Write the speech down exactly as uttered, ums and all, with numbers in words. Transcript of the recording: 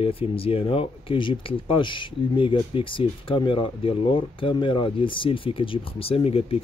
فيه مزيانه. كيجيب ثلاثة عشر ميجا بيكسل في كاميرا ديال اللور، كاميرا ديال السيلفي كتجيب خمسة ميجا.